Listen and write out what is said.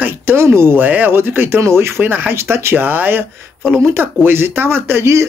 Caetano, Rodrigo Caetano hoje foi na Rádio Itatiaia, falou muita coisa e tava ali.